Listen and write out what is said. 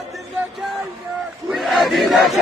والأدلة.